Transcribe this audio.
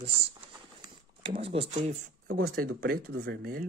O que eu mais gostei, eu gostei do preto, do vermelho.